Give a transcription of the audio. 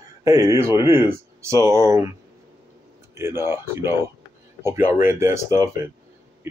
Hey, it is what it is. So, and you know, hope y'all read that stuff and, you